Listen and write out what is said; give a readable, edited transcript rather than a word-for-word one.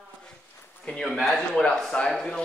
Can you imagine what outside's gonna